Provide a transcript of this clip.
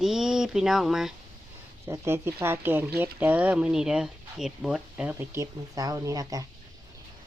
ดีพี่น้องมา สเตสิพาแกงเฮ็ดเด้อมื้อนี้เด้อเฮ็ดบดเด้อไปเก็บมื้อเช้านี่ละกะ